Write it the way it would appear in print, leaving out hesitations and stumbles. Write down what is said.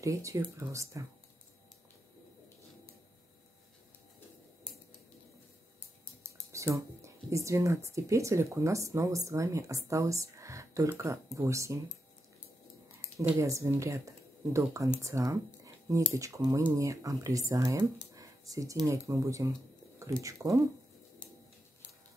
Третью просто. Все. Из 12 петелек у нас снова с вами осталось только 8. Довязываем ряд до конца. Ниточку мы не обрезаем. Соединять мы будем крючком.